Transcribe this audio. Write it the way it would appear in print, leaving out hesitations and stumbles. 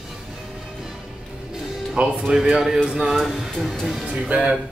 Hopefully the audio's not too bad.